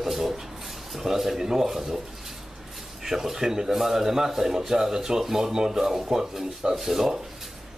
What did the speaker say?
הזאת, מכונת הגילוח הזאת, שחותכים מלמעלה למטה, היא מוציאה רצועות מאוד מאוד ארוכות ומצטלצלות.